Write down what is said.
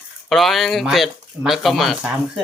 รอให้เสร็จแล้วก็หมัก ประมาณ 3 คืน